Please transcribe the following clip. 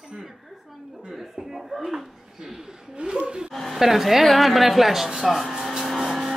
Espérense, déjame poner flash.